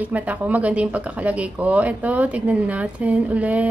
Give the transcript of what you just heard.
Mata ko, maganda yung pagkakalagay ko. Ito, tignan natin ulit.